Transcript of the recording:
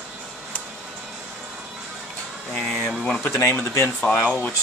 And we want to put the name of the bin file, which